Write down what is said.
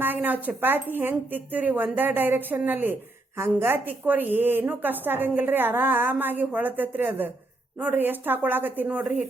ನಾವು ಚಪಾತಿ ಹೆಂಗೆ ತಿಕ್ತೀವ್ರಿ ಒಂದೇ ಡೈರೆಕ್ಷನ್ನಲ್ಲಿ ಹಂಗ ತಿಕ್ಕೋರಿ, ಏನೂ ಕಷ್ಟ ಆಗಂಗಿಲ್ರಿ, ಆರಾಮಾಗಿ ಹೊಳತೈತ್ರಿ ಅದು. ನೋಡ್ರಿ ಎಷ್ಟು ಹಾಕೊಳಕತ್ತಿ ನೋಡ್ರಿ.